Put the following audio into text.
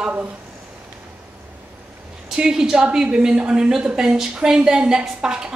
Two hijabi women on another bench crane their necks back.